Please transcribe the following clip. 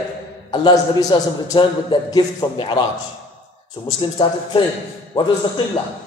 Allah's Nabi Sallallahu returned with that gift from Mi'raj. So Muslims started praying. What was the Qibla?